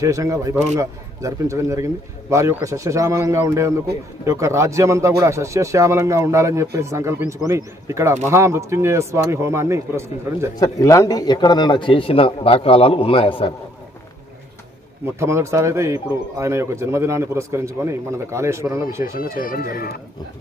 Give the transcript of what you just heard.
విశేషంగా వైభవంగా జరిపించడం జరిగింది. వారి యొక్క సస్యశ్యామలంగా ఉండేందుకు ఈ యొక్క రాజ్యమంతా కూడా సస్యశ్యామలంగా ఉండాలని చెప్పేసి సంకల్పించుకొని ఇక్కడ మహామృత్యుంజయ స్వామి హోమాన్ని పురస్కరించడం జరిగింది. సార్, ఇలాంటి ఎక్కడైనా చేసిన దాఖలాలు ఉన్నాయా సార్? మొట్టమొదటిసారి అయితే ఇప్పుడు ఆయన యొక్క జన్మదినాన్ని పురస్కరించుకొని మన కాళేశ్వరంలో విశేషంగా చేయడం జరిగింది.